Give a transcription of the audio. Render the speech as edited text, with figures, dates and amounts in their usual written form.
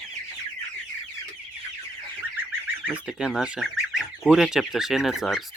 Ось таке наше куряче пташине царство.